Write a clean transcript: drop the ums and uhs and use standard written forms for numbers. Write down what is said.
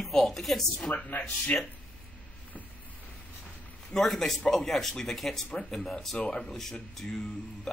Default. They can't sprint in that shit. Nor can they sprint. Oh, yeah, actually, they can't sprint in that, so I really should do that.